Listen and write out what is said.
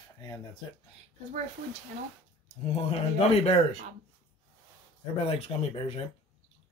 And that's it. Because we're a food channel. Gummy bears. Everybody likes gummy bears, right?